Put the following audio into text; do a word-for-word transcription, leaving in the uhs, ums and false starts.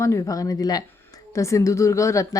विभागाने दिला आहे. तर सिंधुदुर्ग, रत्ना.